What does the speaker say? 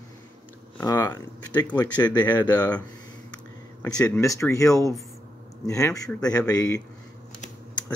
Particularly, like I said, they had, like I said, Mystery Hill, New Hampshire. They have a